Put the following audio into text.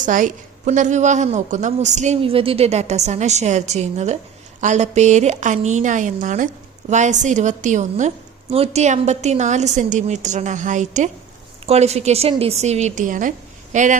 ആയി പുനർവിവാഹം നോക്കുന്ന മുസ്ലിം യുവതിയുടെ ഡാറ്റാസാണ് ഷെയർ ചെയ്യുന്നത്. ആളുടെ പേര് അനീന എന്നാണ്. വയസ്സ് 21, 154 സെൻറ്റിമീറ്ററാണ് height. Qualification DCVT ആണ്. ഏഴാം.